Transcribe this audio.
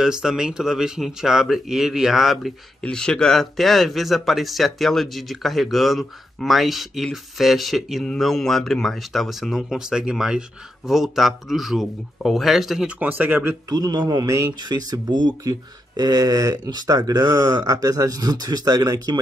Us também, toda vez que a gente abre, ele abre, ele chega até às vezes a aparecer a tela de carregando, mas ele fecha e não abre mais, tá? Você não consegue mais voltar pro jogo. Ó, o resto a gente consegue abrir tudo normalmente, Facebook, Instagram, apesar de não ter o Instagram aqui, mas